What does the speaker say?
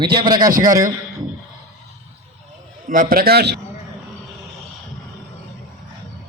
విజయప్రకాష్ గారు, మా ప్రకాష్.